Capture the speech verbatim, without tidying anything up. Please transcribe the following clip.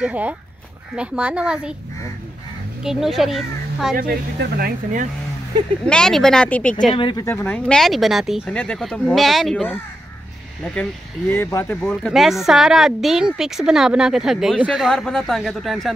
जो है मेहमान नवाजी किन्नू शरीफ। हाँ जी। मेरी पिक्चर बनाई सनिया? मैं नहीं बनाती पिक्चर। मेरी पिक्चर बनाई? मैं नहीं बनाती। सनिया देखो तुम बहुत मैं नहीं बना, लेकिन ये बातें बोल कर मैं सारा दिन पिक्स बना बना के थक गई हूँ। मुझसे तो हर बंदा तंग है, तो टेंशन।